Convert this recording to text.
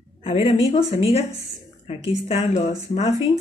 A ver, amigos, amigas, aquí están los muffins.